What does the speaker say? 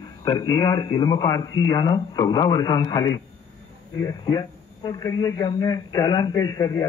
तर AR Ilmaparthi यानं 14 वर्षांखालील report करिए कि हमने चालान पेश कर दिया।